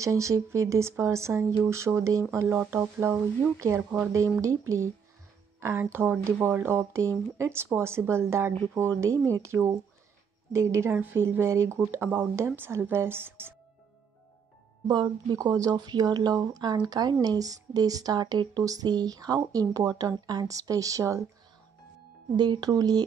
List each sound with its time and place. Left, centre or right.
0.0 s speech: right
14.9 s speech: right
18.6 s speech: right
22.4 s speech: right
22.7 s speech: right